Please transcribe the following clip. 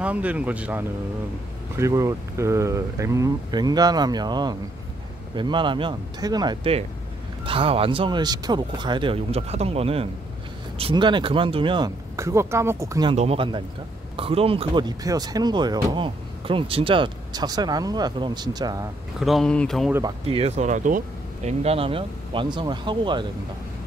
하면 되는 거지 나는. 그리고 웬만하면 퇴근할 때 다 완성을 시켜 놓고 가야 돼요. 용접하던 거는 중간에 그만두면 그거 까먹고 그냥 넘어간다니까. 그럼 그거 리페어 새는 거예요. 그럼 진짜 작살 나는 거야. 그럼 진짜 그런 경우를 막기 위해서라도 엔간하면 완성을 하고 가야 됩니다.